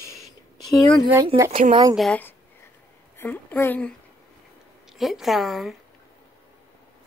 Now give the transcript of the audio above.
Shields right next to my desk. I'm playing this song.